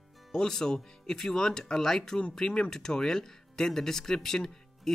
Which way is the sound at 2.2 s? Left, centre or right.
Left.